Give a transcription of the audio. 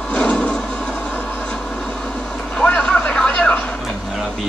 ¡Buena suerte, caballeros! Bueno, ahora pillo.